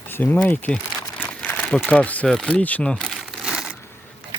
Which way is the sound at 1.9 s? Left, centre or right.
Centre.